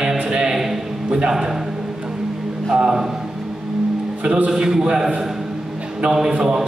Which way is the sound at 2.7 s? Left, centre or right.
Centre.